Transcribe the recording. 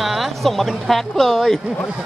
ส่งมาเป็นแพ็คเลย